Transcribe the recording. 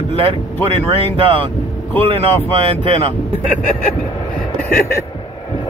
Putting rain down, cooling off my antenna.